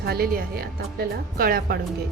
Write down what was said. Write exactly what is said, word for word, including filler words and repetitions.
झालेली आहे. आता आपल्याला कळ्या पाडून घ्यायच्या.